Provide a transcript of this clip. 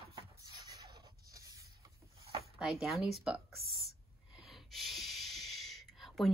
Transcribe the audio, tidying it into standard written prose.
By Downey's Books. Shh. When